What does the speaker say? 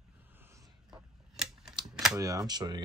So yeah, I'm sure you